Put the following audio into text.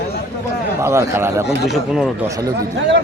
বাজার খারাপ এখন, 215 10 হলেও দিতে।